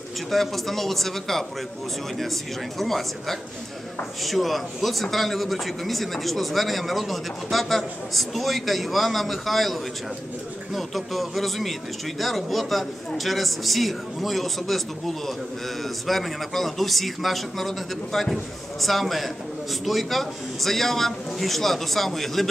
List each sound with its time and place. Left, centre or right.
0.3 s speech: centre
2.8 s speech: centre